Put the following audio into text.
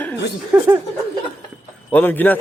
Oğlum günah.